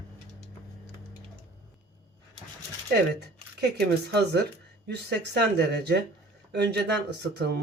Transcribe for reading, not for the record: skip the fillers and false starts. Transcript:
Evet, kekimiz hazır. 180 derece önceden ısıtılmış.